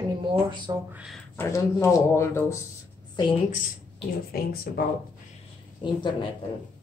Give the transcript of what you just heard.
Anymore, so I don't know all those things, new things about internet and.